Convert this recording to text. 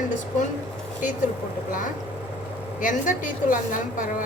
2 spoon டீத்தூள் போட்டுக்கலாம். எந்த டீ தூளாக இருந்தாலும் பரவாயில்ல.